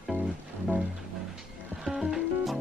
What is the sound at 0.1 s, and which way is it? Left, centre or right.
Music, left.